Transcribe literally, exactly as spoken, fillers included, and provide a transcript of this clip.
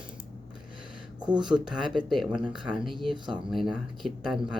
คู่สุดท้ายไปเตะวันอังคารที่ ยี่สิบสอง เลยนะ คริสตัลพา